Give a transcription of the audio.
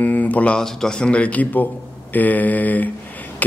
Por la situación del equipo, que